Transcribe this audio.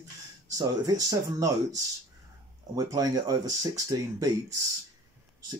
So if it's 7 notes and we're playing it over 16 beats,